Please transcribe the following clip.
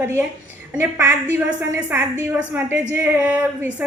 કરીએ અને 5 દિવસ અને 7 દિવસ માટે જે વિસર્જન.